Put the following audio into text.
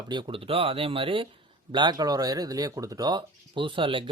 அப்படியே கொடுத்துட்டோம். அதே மாதிரி Black colour wire இதுலேயே கொடுத்துட்டோம். புதுசாக லெக்.